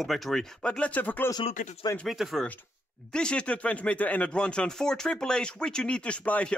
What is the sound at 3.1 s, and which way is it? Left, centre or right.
Speech, left.